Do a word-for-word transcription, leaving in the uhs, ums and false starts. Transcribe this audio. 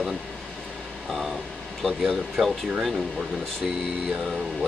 Uh, plug the other Peltier in, and we're gonna see uh, what